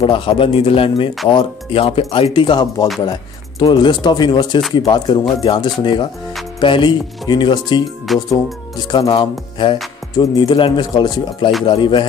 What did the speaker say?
बड़ा हब है नीदरलैंड में और यहाँ पे IT का हब बहुत बड़ा है। तो list of universities की बात करूंगा, ध्यान से सुनिएगा। पहली यूनिवर्सिटी दोस्तों जिसका नाम है, जो नीदरलैंड में स्कॉलरशिप अप्लाई करा रही है, वह